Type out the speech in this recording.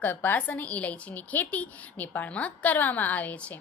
કપાસ અને ઇલાયચીની ખેતી નેપાળમાં કરવામાં આવે છે.